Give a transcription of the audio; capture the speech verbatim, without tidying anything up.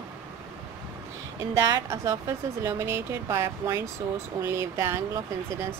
In that, a surface is illuminated by a point source only if the angle of incidence.